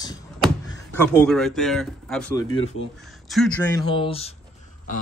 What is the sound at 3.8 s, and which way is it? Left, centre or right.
Speech, centre.